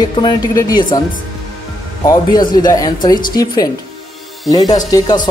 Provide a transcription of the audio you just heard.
Electromagnetic radiations? Obviously the answer is different. Let us take a